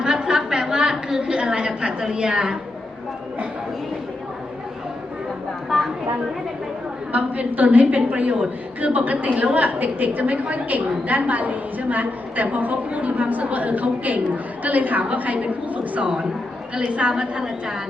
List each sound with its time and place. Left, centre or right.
0.0 s a sound: right
5.6 s a woman's voice: centre
7.1 s a woman's voice: right; by 17.7 s centre